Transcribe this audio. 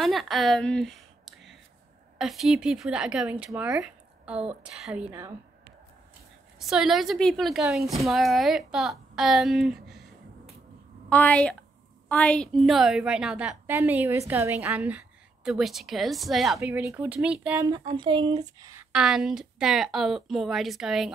A few people that are going tomorrow. I'll tell you now. So loads of people are going tomorrow, but I know right now that Bemia is going and the Whitakers, so that'll be really cool to meet them and things. And there are more riders going.